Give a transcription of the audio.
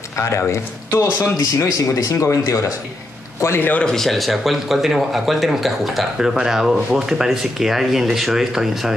Árabe. Todos son 19:55, 20 horas. ¿Cuál es la hora oficial? O sea, ¿a cuál tenemos que ajustar? Pero para vos, ¿te parece que alguien leyó esto? ¿Alguien sabe?